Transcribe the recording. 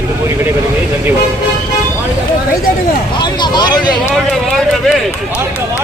கூறி விடைபெறுகிறேன். நன்றி, வணக்கம். வாழ்க வாழ்க வாழ்கவே.